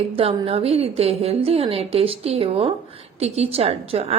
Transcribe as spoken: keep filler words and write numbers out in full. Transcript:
એકદમ નવી રીતે હેલ્ધી અને ટેસ્ટી એવો ટીકી ચાટ. જો આ.